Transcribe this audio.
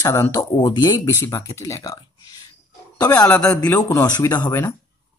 সাধারণত ও দিয়েই বেশিরভাগ ক্ষেত্রে লেখা হয়, তবে আলাদা দিলেও কোনো অসুবিধা হবে না।